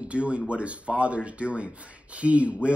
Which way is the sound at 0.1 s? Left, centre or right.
Right.